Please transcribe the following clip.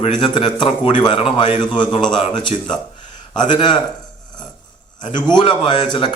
വിഴിഞ്ഞത്തിന് എത്ര കോടി വരണമായിരുന്നു എന്നുള്ളതാണ് ചിന്ത. അതിന് അനുകൂലമായ ചില